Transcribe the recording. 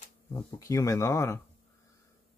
Um pouquinho menor, ó.